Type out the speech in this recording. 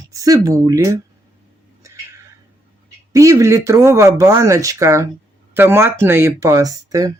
цибулі, півлітрова баночка томатної пасти.